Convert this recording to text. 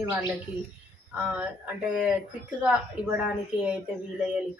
వాళ్ళకి అంటే క్విక్గా ఇవ్వడానికి అయితే వీలయ్యే.